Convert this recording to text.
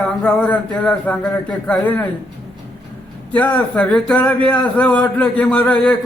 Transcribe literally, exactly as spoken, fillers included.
अंगावर आणि त्याला सांगितलं की काही नाही. त्या सविताला बी असं वाटलं की मला एक.